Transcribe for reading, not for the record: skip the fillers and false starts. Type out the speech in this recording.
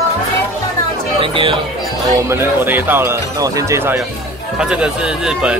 Thank you。我的也到了，那我先介绍一下，它这个是日本。